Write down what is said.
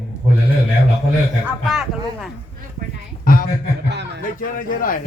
คนละเลิกแล้วเราก็เลิกกัน เอาป้ากับลุงอ่ะ เชิญเชิญหน่อย.